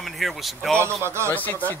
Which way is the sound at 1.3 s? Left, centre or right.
Left.